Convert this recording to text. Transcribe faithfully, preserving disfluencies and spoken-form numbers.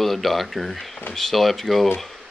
To the doctor. I still have to go.